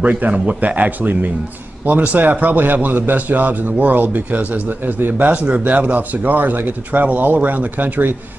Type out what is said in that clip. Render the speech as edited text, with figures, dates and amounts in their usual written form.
Breakdown of what that actually means. Well, I'm going to say I probably have one of the best jobs in the world because as the ambassador of Davidoff Cigars, I get to travel all around the country.